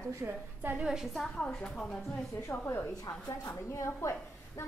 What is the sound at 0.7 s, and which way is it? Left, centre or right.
Speech, centre.